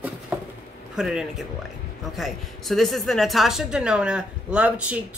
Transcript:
Put it in a giveaway. Okay, so this is the Natasha Denona Love Cheek.